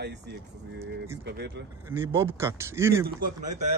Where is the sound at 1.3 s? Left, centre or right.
Right.